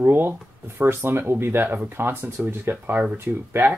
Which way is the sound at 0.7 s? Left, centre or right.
Right.